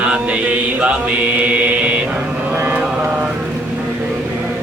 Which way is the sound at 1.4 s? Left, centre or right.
Centre.